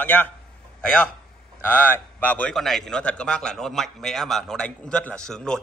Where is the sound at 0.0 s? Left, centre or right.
Left.